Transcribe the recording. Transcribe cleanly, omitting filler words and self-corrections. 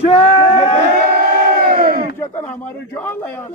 नतीजतन हमारे जो आला।